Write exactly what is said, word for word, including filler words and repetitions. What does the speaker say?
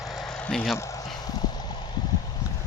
นี่ครับ